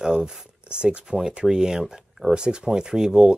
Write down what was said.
of 6.3 amp or 6.3 volt.